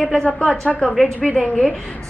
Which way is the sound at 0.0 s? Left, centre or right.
Left.